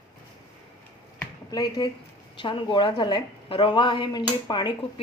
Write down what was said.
आपल्या इथे छान गोळा झाला आहे. रवा आहे म्हणजे पाणी खूप.